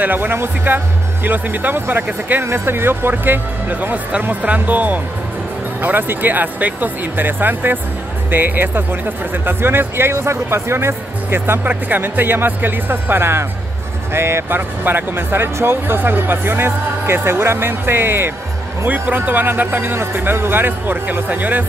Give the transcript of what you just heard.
De la buena música, y los invitamos para que se queden en este video porque les vamos a estar mostrando ahora sí que aspectos interesantes de estas bonitas presentaciones. Y hay dos agrupaciones que están prácticamente ya más que listas para comenzar el show. Dos agrupaciones que seguramente muy pronto van a andar también en los primeros lugares porque los señores